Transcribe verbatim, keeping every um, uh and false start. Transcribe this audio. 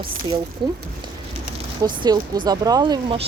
Посилку. Посилку забрали в машину.